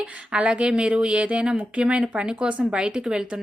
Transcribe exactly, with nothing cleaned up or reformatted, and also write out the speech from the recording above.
అలాగే మీరు ఏదైనా ముఖ్యమైన పని కోసం బయటికి వెళ్తున్నారు.